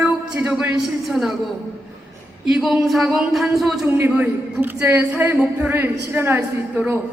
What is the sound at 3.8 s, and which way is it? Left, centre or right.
Speech, right.